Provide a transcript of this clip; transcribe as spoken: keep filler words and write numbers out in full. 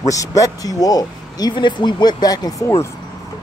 Respect to you all. Even if we went back and forth,